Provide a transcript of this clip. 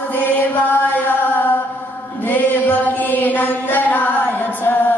देवाय देवकीनन्दनाय च।